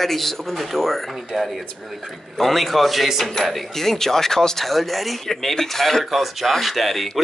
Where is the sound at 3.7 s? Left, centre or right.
Centre.